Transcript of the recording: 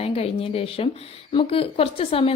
കഴിഞ്ഞതിന് ശേഷം നമുക്ക് കുറച്ച് സമയം.